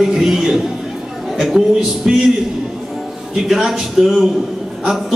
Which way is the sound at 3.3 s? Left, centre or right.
Centre.